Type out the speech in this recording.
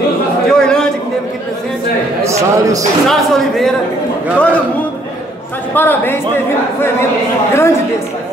De Orlândia, que esteve aqui presente. Salles Oliveira, todo mundo está de parabéns ter vindo para um evento grande desse.